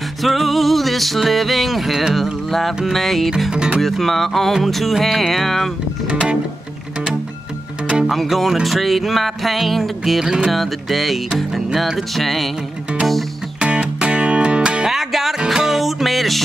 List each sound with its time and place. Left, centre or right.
0.2 s music: centre
3.5 s speech: right
3.8 s music: centre
8.0 s speech: centre
8.6 s music: centre
10.2 s music: centre
10.5 s music: centre
13.6 s music: right
14.9 s music: centre